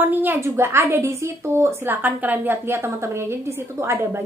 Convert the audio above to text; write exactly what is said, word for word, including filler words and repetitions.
Oninya juga ada di situ. Silahkan kalian lihat-lihat teman-teman ya. Jadi di situ tuh ada banyak.